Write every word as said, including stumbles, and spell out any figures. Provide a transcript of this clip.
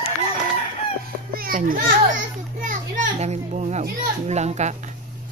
Kita nyo ba? Daming bunga, oh. Yung langka.